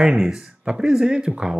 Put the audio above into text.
Está presente o caos.